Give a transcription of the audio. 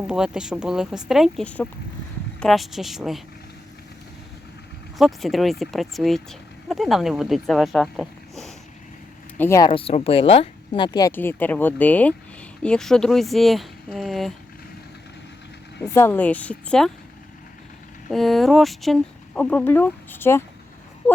Пробувати, щоб були гостренькі, щоб краще йшли. Хлопці, друзі, працюють, вони нам не будуть заважати. Я розробила на 5 літрів води. Якщо, друзі, залишиться розчин, оброблю ще.